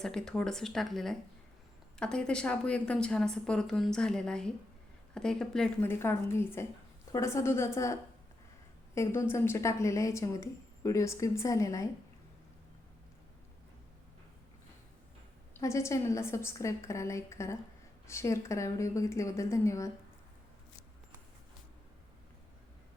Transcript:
साठी थोडंसंच टाकलेलं आहे. आता इथे शाबू एकदम छान असं परतून झालेला आहे. आता एका प्लेटमध्ये काढून घ्यायचं आहे. थोडासा दुधाचा 1-2 चमचे टाकलेला आहे याच्यामध्ये. व्हिडिओ स्किप झालेला आहे. माझ्या चॅनलला सबस्क्राईब करा, लाईक करा, शेअर करा. व्हिडिओ बघितल्याबद्दल धन्यवाद.